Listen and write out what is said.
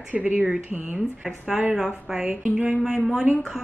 Activity routines. I've started off by enjoying my morning coffee.